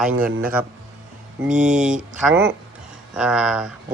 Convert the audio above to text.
เงินนะครับ มีทั้ง